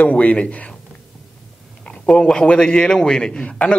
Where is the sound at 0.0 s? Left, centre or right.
Left.